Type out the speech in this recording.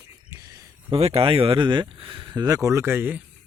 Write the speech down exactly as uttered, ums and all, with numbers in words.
இப்போவே காய் வருது. இதுதான் கொள்ளுக்காய்.